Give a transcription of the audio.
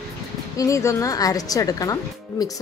ഇനി ഇതൊന്ന് അരച്ചെടുക്കണം.